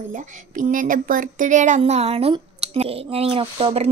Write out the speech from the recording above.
പിന്നെ എന്റെ ബർത്ത്ഡേയുടെ അന്നാണ് ഞാനിങ്ങനെ ഒക്ടോബർ.